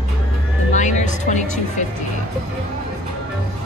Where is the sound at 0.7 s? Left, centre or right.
Left.